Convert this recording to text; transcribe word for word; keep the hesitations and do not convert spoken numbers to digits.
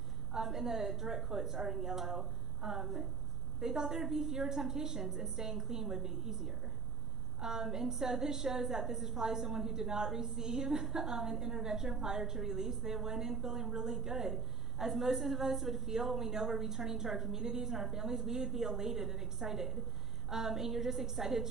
Um, and the direct quotes are in yellow. Um, they thought there would be fewer temptations and staying clean would be easier. Um, and so this shows that this is probably someone who did not receive um, an intervention prior to release. They went in feeling really good. As most of us would feel when we know we're returning to our communities and our families, we would be elated and excited. Um, and you're just excited.